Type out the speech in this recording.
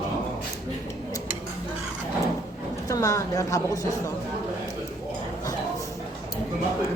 걱정 마, 내가 다 먹을 수 있어.